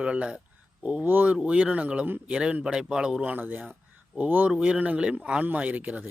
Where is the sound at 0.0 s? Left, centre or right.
Centre.